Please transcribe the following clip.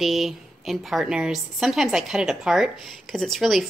In partners. Sometimes I cut it apart because it's really